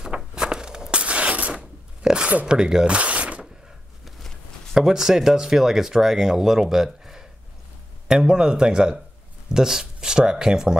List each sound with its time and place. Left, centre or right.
0.4 s walk: centre
1.0 s a sound: right
2.4 s speech: centre
4.7 s speech: centre